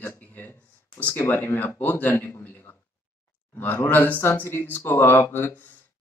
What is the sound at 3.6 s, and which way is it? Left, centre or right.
A man's voice, left.